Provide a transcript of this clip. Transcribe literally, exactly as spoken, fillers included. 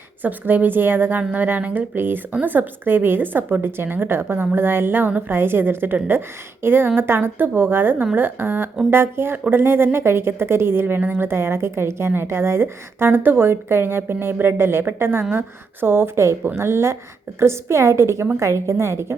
Subscribe ചെയ്യാതെ കാണുന്നവരാണെങ്കിൽ please ഒന്ന് സബ്സ്ക്രൈബ് ചെയ്ത് സപ്പോർട്ട് ചെയ്യണം കേട്ടോ. അപ്പോൾ നമ്മളിതെല്ലാം ഒന്ന് ഫ്രൈ ചെയ്തെടുത്തിട്ടുണ്ട്. ഇത് അങ്ങ് തണുത്ത് പോകാതെ നമ്മൾ ഉണ്ടാക്കിയ ഉടനെ തന്നെ കഴിക്കത്തക്ക രീതിയിൽ വേണം നിങ്ങൾ തയ്യാറാക്കി കഴിക്കാനായിട്ട്. അതായത് തണുത്ത് പോയി കഴിഞ്ഞാൽ പിന്നെ ഈ ബ്രെഡല്ലേ പെട്ടെന്ന് അങ്ങ് സോഫ്റ്റ് ആയിപ്പോവും. നല്ല ക്രിസ്പി ആയിട്ടിരിക്കുമ്പം കഴിക്കുന്നതായിരിക്കും.